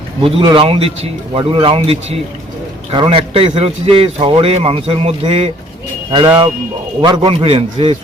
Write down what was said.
বুথগুলো round দিচ্ছি, ওয়ার্ডগুলো round দিচ্ছি। কারণ একটাই, সেটা হচ্ছে যে শহরে মানুষের মধ্যে একটা ওভার কনফিডেন্স যে।